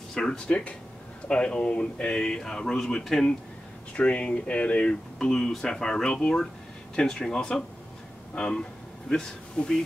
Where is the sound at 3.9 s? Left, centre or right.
Left.